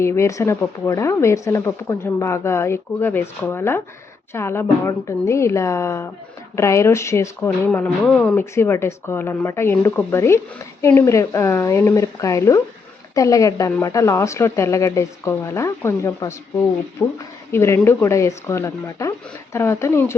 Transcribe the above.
వేరుశెనగపప్పు కూడా, వేరుశెనగపప్పు కొంచెం బాగా ఎక్కువగా వేసుకోవాలా, చాలా బాగుంటుంది. ఇలా డ్రై రోస్ట్ చేసుకొని మనము మిక్సీ పట్టేసుకోవాలన్నమాట. ఎండు కొబ్బరి, ఎండుమిరపకాయలు, తెల్లగడ్డ అనమాట. లాస్ట్లో తెల్లగడ్డ వేసుకోవాలా. కొంచెం పసుపు, ఉప్పు ఇవి రెండు కూడా వేసుకోవాలన్నమాట. తర్వాత నేను